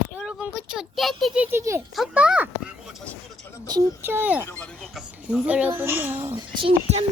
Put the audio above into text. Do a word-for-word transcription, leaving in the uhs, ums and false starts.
여러분 그쵸? 떼떼떼떼 봐봐. 진짜야. 여러분 진짜.